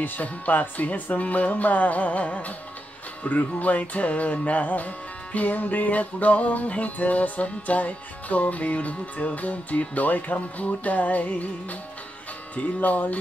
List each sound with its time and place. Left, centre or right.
0.0 s music: left
12.5 s music: left